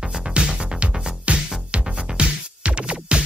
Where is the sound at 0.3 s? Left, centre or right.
Right.